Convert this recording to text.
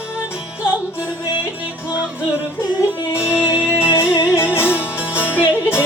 Kaldır beni, kaldır beni. Beni.